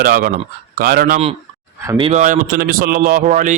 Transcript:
ആകണം. കാരണം ഹബീബായ മുത്തുനബി സല്ലല്ലാഹു അലൈഹി.